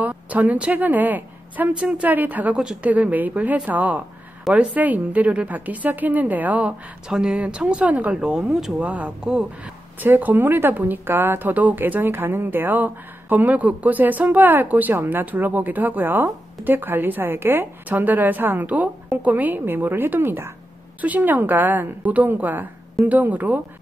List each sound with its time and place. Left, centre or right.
0.0 s a woman's voice: right
1.7 s a woman's voice: centre
2.5 s speech: centre
2.8 s a woman's voice: right
7.1 s speech: centre
7.3 s a woman's voice: centre
8.2 s speech: centre
8.8 s a woman's voice: right
9.2 s speech: centre
9.9 s speech: right
17.8 s speech: right
21.0 s a woman's voice: right